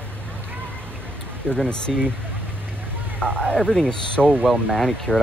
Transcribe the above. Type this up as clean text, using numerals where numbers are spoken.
You're gonna see everything is so well manicured.